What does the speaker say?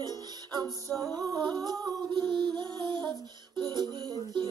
I'm so blessed with you.